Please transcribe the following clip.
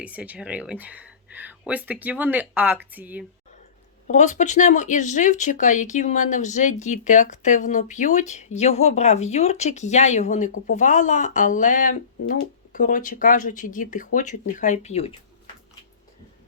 Тисяч гривень. Ось такі вони акції. Розпочнемо із живчика, який в мене вже діти активно п'ють. Його брав Юрчик, я його не купувала, але, ну, коротше кажучи, діти хочуть, нехай п'ють.